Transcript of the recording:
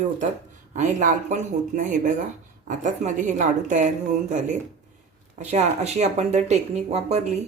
होतात आणि लाल पण होत नाही. हे बघा, आताच माझे हे लाडू तयार होऊन झाले. अशी आपण जर टेक्निक वापरली.